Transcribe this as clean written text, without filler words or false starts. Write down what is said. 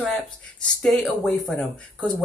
Traps, stay away from them, because